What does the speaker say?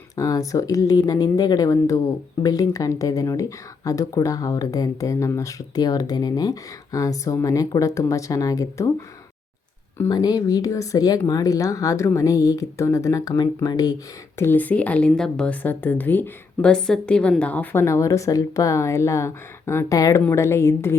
So ಇಲ್ಲಿ ನನ್ನ ಹಿಂದೆಗಡೆ ಒಂದು ಬಿಲ್ಡಿಂಗ್ ಕಾಣ್ತಾ ಇದೆ ನೋಡಿ, ಅದು ಕೂಡ ಅವ್ರದ್ದೇ ಅಂತೆ, ನಮ್ಮ ಶ್ರುತಿ ಅವ್ರದ್ದೇನೆ. ಸೊ ಮನೆ ಕೂಡ ತುಂಬ ಚೆನ್ನಾಗಿತ್ತು. ಮನೆ ವಿಡಿಯೋ ಸರಿಯಾಗಿ ಮಾಡಿಲ್ಲ, ಆದರೂ ಮನೆ ಹೇಗಿತ್ತು ಅನ್ನೋದನ್ನು ಕಮೆಂಟ್ ಮಾಡಿ ತಿಳಿಸಿ. ಅಲ್ಲಿಂದ ಬಸ್ ಹತ್ತಿದ್ವಿ. ಬಸ್ ಹತ್ತಿ ಒಂದು ಹಾಫ್ ಆನ್ ಅವರು ಸ್ವಲ್ಪ ಎಲ್ಲ ಟಯರ್ಡ್ ಮೂಡಲ್ಲೇ ಇದ್ವಿ.